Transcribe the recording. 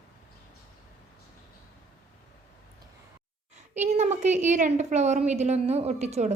ഇനി നമുക്ക് ഈ രണ്ട് ഫ്ലവറും ഇതിലൊന്ന് ഒട്ടിച്ചു കൊടുക്കാം.